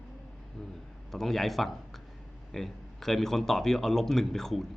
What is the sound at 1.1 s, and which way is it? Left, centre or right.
Speech, centre.